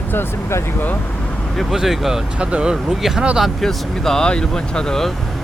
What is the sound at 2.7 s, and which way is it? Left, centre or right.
Speech, centre.